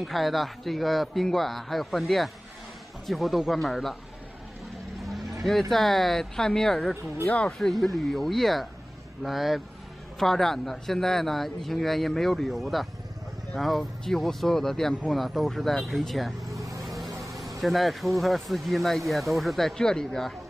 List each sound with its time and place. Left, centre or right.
0.0 s speech: centre
5.0 s speech: centre
7.2 s speech: centre
7.5 s speech: centre
16.8 s vehicle: centre
17.3 s speech: centre